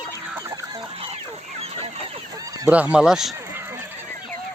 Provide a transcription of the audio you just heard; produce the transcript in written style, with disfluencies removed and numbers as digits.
Brahmalar.